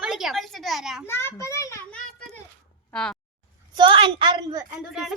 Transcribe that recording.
വിളിച്ചിട്ട് വരാം. ആ. സോ എന്തുകൊണ്ടാണ്?